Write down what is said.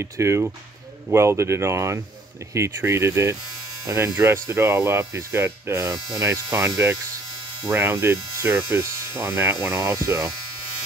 Welded it on, he treated it, and then dressed it all up. He's got a nice convex rounded surface on that one also.